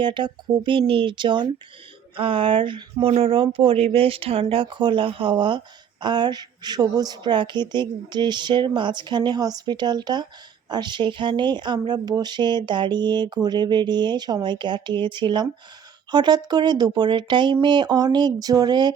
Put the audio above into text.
এরিয়াটা খুবই নির্জন আর মনোরম পরিবেশ, ঠান্ডা খোলা হাওয়া আর সবুজ প্রাকৃতিক দৃশ্যের মাঝখানে হসপিটালটা। আর সেখানেই আমরা বসে দাঁড়িয়ে ঘুরে বেড়িয়ে সময় কাটিয়েছিলাম। হঠাৎ করে দুপুরের টাইমে অনেক জোরে।